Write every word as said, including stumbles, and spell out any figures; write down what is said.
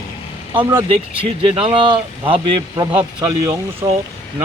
আমরা দেখছি যে নানাভাবে প্রভাবশালী অংশ।